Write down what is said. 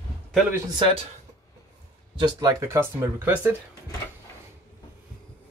Television set, just like the customer requested.